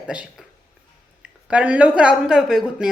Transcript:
तशी, कारण लवकर आवरून काय उपयोग होत नाही.